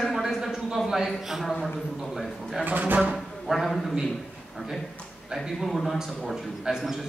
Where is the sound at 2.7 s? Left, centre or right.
Right.